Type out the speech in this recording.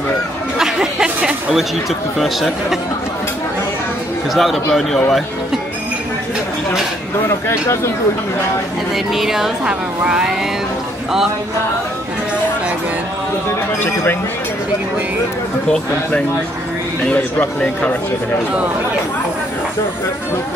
I wish you took the first sip, because that would have blown you away. Doing okay, cousin? And the noodles have arrived. Oh, so good. Chicken wings. Chicken wings. And pork dumplings. And you got your broccoli and carrots over here as well. Oh, yes.